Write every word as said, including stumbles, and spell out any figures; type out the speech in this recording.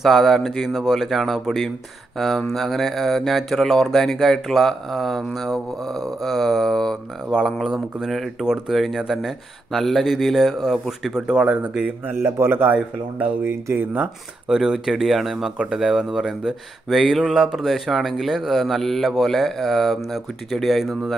സാധാരണ ചെയ്യുന്ന പോലെ ചാണകപ്പൊടിയും അങ്ങനെ നാച്ചുറൽ ഓർഗാനിക്കായിട്ടുള്ള വളങ്ങൾ നമുക്കിതിന് ഇട്ട് കൊടുത്തു കഴിഞ്ഞാൽ തന്നെ നല്ല രീതിയിൽ പുഷ്ടിപ്പെട്ട് വളരുകയും നല്ല പോലെ കായ്ഫലം ഉണ്ടാവുകയും ചെയ്യുന്ന ഒരു ചെടിയാണ് മക്കോട്ടദേവ എന്ന് പറയുന്നത്. വെയിലുള്ള പ്രദേശമാണെങ്കിൽ നല്ല പോലെ കുറ്റിച്ചെടിയായി നിന്ന്.